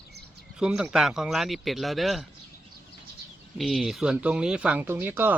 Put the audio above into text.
ซุ้มต่างๆของร้านอีเป็ดเราเด้อ นี่ส่วนตรงนี้ฝั่งตรงนี้ก็